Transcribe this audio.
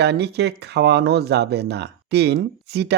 প্রাণীকে খাওয়ানো যাবে না। 3.